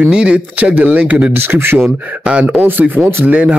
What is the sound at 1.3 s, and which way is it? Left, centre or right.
Speech, right.